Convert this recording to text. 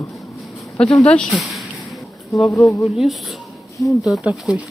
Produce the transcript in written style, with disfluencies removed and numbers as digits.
Пойдем дальше. Лавровый лист. Ну да, такой.